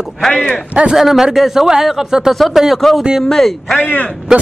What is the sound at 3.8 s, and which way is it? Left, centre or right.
Speech, left.